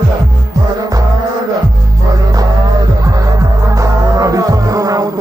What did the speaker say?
Murder, murder, murder, murder, murder, murder. I be fucking around with